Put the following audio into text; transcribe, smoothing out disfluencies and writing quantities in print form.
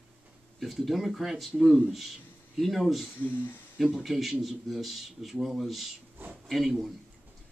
If the Democrats lose, he knows the implications of this as well as anyone.